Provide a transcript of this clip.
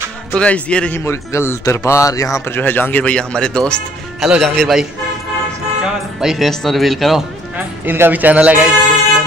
तो गाइस ये रही मुगल दरबार। यहाँ पर जो है जहांगीर भैया हमारे दोस्त। हेलो जहांगीर भाई। भाई फेस तो रिवील करो, इनका भी चैनल है गाइस।